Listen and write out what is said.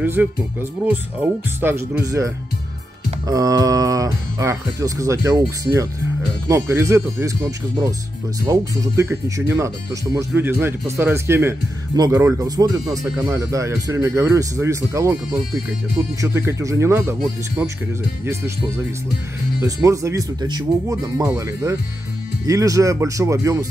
Reset, кнопка сброс, AUX также, друзья. Хотел сказать AUX, нет. Кнопка Reset, это есть кнопочка сброс. То есть в AUX уже тыкать ничего не надо. Потому что, может, люди, знаете, по старой схеме много роликов смотрят нас на канале. Да, я все время говорю, если зависла колонка, то тыкайте. Тут ничего тыкать уже не надо. Вот есть кнопочка Reset, если что, зависла. То есть может зависнуть от чего угодно, мало ли, да. Или же большого объема.